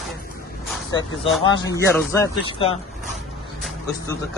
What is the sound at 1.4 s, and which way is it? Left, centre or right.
A man's voice, centre.